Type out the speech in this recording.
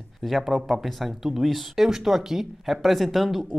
Você já parou para pensar em tudo isso? Eu estou aqui representando o